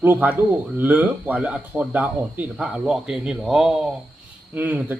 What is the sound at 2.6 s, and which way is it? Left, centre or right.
A man's voice, centre.